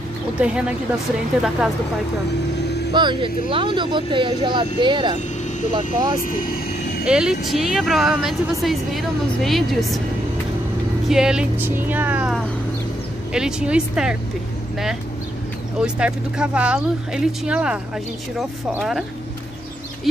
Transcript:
O terreno aqui da frente é da casa do pai aqui, ó. Bom, gente, lá onde eu botei a geladeira do Lacoste, ele tinha, provavelmente vocês viram nos vídeos, que ele tinha o esterpe, né? O esterpe do cavalo, ele tinha lá. A gente tirou fora. E